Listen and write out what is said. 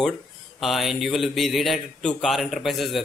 And you will be redirected to Car Enterprises.